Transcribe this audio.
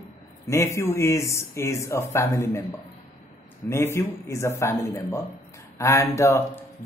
Nephew is a family member. Nephew is a family member, and